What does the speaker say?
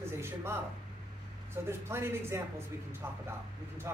Model. So there's plenty of examples we can talk about. We can talk